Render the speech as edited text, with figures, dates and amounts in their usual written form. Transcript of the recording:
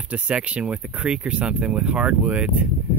A section with a creek or something with hardwoods.